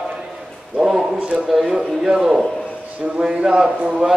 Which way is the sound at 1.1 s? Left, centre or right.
Right.